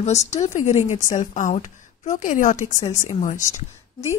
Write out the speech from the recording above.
Was still figuring itself out, prokaryotic cells emerged. These